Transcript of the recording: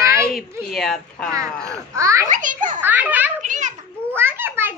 किया था। और हम बुआ के।